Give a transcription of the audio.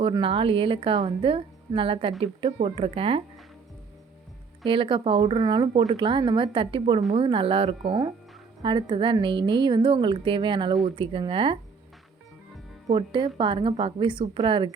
ஒரு 4 ஏலக்காய் வந்து நல்லா தட்டிவிட்டு போட்டிருக்கேன். ஏலக்காய் பவுட்ருனாலும் போட்டுக்கலாம். இந்த மாதிரி தட்டி போடும்போது நல்லாயிருக்கும். அடுத்ததாக நெய் வந்து உங்களுக்கு தேவையான அளவு ஊற்றிக்கோங்க. போட்டு பாருங்கள், பார்க்கவே சூப்பராக இருக்குது.